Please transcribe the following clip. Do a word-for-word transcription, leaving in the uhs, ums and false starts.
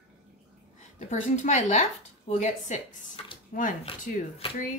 The person to my left will get six. One, two, three,